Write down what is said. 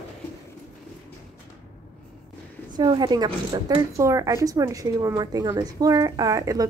So heading up to the third floor, I just wanted to show you one more thing on this floor. It looks